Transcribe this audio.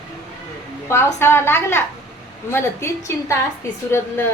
पावसाळा लागला मला तीच चिंता असती. सुरतलं.